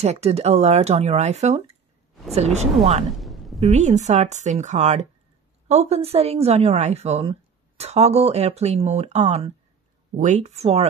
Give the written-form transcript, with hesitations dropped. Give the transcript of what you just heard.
Detected alert on your iPhone? Solution 1. Reinsert SIM card. Open settings on your iPhone. Toggle airplane mode on. Wait for